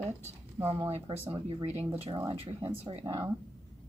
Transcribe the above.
Normally a person would be reading the journal entry hints right now.